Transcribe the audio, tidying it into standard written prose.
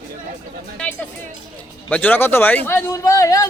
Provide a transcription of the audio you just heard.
ভাই জোড়া কত ভাই?